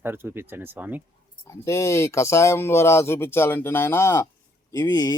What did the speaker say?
చూపించండి స్వామి. అంటే ఈ కషాయం ద్వారా చూపించాలంటే నాయన ఇవి.